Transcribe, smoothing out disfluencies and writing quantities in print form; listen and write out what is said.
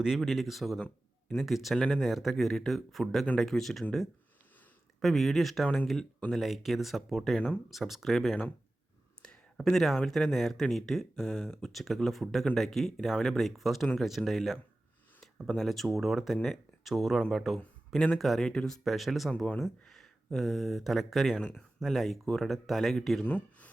പുതിയ വീഡിയോയിലേക്ക് സ്വാഗതം. ഇന്ന് കിച്ചണിൽ തന്നെ നേരത്തെ കയറിയിട്ട് ഫുഡൊക്കെ ഉണ്ടാക്കി വെച്ചിട്ടുണ്ട്. അപ്പോൾ വീഡിയോ ഇഷ്ടമാണെങ്കിൽ ഒന്ന് ലൈക്ക് ചെയ്ത് സപ്പോർട്ട് ചെയ്യണം, സബ്സ്ക്രൈബ് ചെയ്യണം. അപ്പോൾ ഇന്ന് രാവിലെ തന്നെ നേരത്തെ എണീറ്റ് ഉച്ചക്കൊക്കെയുള്ള ഫുഡൊക്കെ ഉണ്ടാക്കി. രാവിലെ ബ്രേക്ക്ഫാസ്റ്റ് ഒന്നും കഴിച്ചിട്ടുണ്ടായില്ല. അപ്പോൾ നല്ല ചൂടോടെ തന്നെ ചോറ് വിളമ്പാട്ടോ. പിന്നെ ഇന്ന് കറിയായിട്ടൊരു സ്പെഷ്യൽ സംഭവമാണ്, തലക്കറിയാണ്. നല്ല ഐക്കൂറയുടെ തല കിട്ടിയിരുന്നു.